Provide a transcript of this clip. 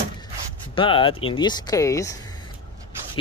But in this case,